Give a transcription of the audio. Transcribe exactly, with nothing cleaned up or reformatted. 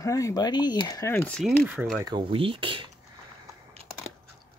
Hi, buddy. I haven't seen you for like a week.